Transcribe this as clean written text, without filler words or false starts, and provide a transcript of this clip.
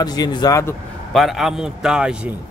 Higienizado para a montagem.